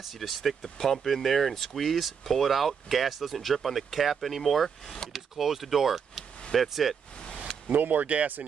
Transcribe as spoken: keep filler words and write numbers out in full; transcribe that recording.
You just stick the pump in there and squeeze, pull it out. Gas doesn't drip on the cap anymore. You just close the door. That's it. No more gas in.